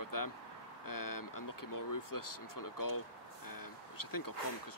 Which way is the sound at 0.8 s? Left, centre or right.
Left.